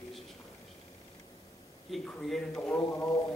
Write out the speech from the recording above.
Jesus Christ. He created the world and all things.